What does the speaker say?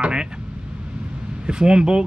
On it. If one bolt